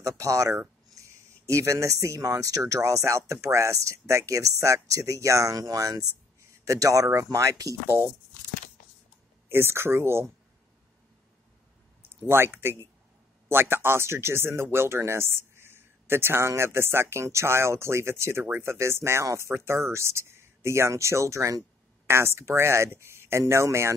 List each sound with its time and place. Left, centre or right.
0.0 s speech: right
7.8 s speech: right
9.5 s speech: right
12.1 s speech: right